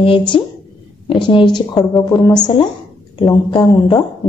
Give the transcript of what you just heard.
ନେଇଯାଇଛି। ଏଠି ନେଇଛି ଖଡ଼ଗପୁର ମସଲା, ଲଙ୍କା ଗୁଣ୍ଡ।